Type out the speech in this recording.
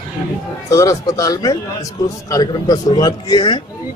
सदर अस्पताल में इसको कार्यक्रम का शुरुआत किए हैं।